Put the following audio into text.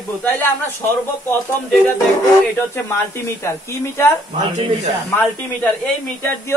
তাইলে আমরা সর্বপ্রথম যেটা দেখবো এটা হচ্ছে মাল্টিমিটার। কি metre? Multimeter. Multimeter. এই মিটার দিয়ে।